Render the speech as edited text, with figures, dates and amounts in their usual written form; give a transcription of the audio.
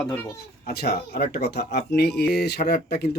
ধরবো। আচ্ছা, আর একটা কথা, আপনি এই 8:30 কিন্তু।